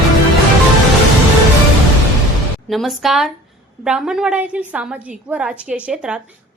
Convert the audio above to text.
नमस्कार. ब्राह्मणवाडा येथील सामाजिक व राजकीय क्षेत्रात.